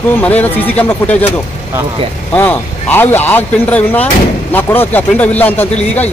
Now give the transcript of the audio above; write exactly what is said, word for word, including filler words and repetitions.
ಮನೆಯ C C camera footage ಅದು. Okay. ಹಾ, ಆ ಆ ಪೆನ್ ಡ್ರೈವ್ನ ನಾ ಕೊಡೋಕೆ ಆ ಪೆನ್ ಡ್ರೈವ್ ಇಲ್ಲ ಅಂತ ಅಂತೇಳಿ ಈಗ.